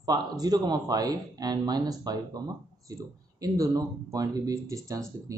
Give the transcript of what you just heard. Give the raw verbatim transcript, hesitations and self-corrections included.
Zero comma five and minus five comma zero, इन दोनों point के बीच distance कितनी।